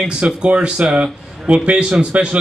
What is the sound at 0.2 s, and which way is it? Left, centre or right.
A man's voice, right.